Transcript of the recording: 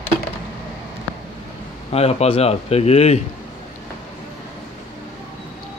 Aí, rapaziada, peguei.